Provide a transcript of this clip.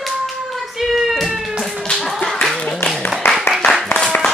拍手。